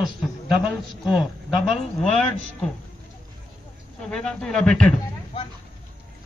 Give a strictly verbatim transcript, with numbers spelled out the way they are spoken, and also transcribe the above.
వస్తుంది, double score, double word score. So Vedantu ఇలా పెట్టాడు.